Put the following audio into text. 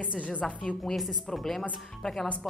Esses desafios, com esses problemas, para que elas possam